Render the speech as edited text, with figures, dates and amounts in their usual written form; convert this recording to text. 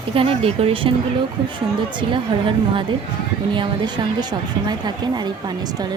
এখানে ডেকোরেশনগুলোও খুব সুন্দর ছিল। হর হর মহাদেব, উনি আমাদের সঙ্গে সবসময় থাকেন। আর এই পানের স্টলের।